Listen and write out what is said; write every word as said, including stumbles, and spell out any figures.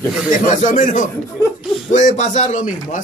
Este, más o menos puede pasar lo mismo.